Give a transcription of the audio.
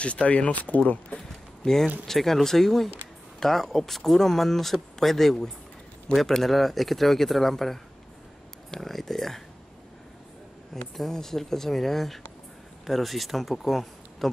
Sí está bien oscuro. Bien, checa la luz ahí, güey. Está oscuro, más no se puede, güey. Voy a prender la... Es que traigo aquí otra lámpara. Ahí está ya. Ahí está, se alcanza a mirar. Pero sí está un poco.